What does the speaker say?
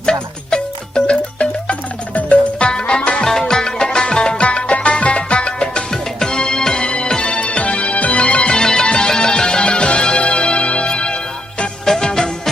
জানা।